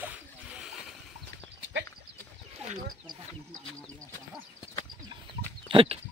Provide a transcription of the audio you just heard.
Hik.